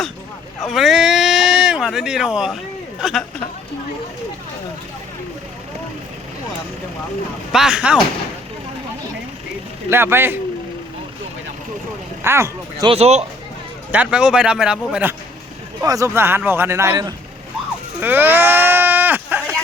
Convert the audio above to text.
เอามานี่ มาได้ดีเนาะ ไป เอ้า แล้วไป เอ้า สู้ๆ จัดไป โอ้ ใบดำ ใบดำ โอ้ ใบดำ โอ้ ซุมทหารบอกกันในนายเลยเนาะ เออ